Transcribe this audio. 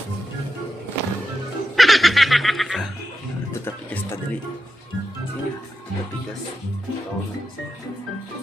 Ito tapikas ta dali. Sige, tapikas. Tawag na siya.